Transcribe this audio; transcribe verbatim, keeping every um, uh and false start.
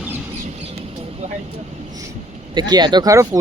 તે કે તો ખરો.